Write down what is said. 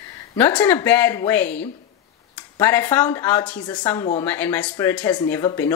Not in a bad way, but I found out he's a sangoma and my spirit has never been